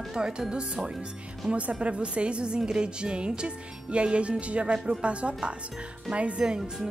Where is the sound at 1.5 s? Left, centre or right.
Right.